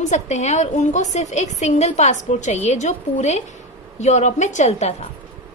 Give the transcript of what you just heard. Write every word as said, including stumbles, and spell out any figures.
सकते हैं और उनको सिर्फ एक सिंगल पासपोर्ट चाहिए जो पूरे यूरोप में चलता था।